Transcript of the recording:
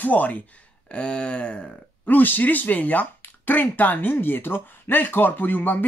Fuori. Lui si risveglia 30 anni indietro nel corpo di un bambino.